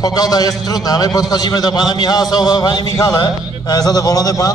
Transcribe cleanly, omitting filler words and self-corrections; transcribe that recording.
Pogoda jest trudna, my podchodzimy do pana Michała Sowa. Panie Michale, zadowolony pan?